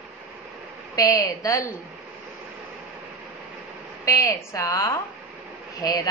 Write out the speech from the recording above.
पैदल, पैसा, हैरान।